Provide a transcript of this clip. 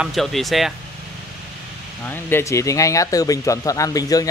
5 triệu tùy xe. Đấy, địa chỉ thì ngay ngã tư Bình Chuẩn, Thuận An, Bình Dương nha.